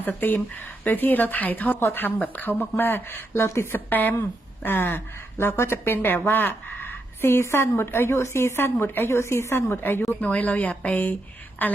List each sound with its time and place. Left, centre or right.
0.2 s speech: left
3.8 s a woman's voice: left
8.1 s a woman's voice: left
9.0 s a woman's voice: left
9.7 s speech: left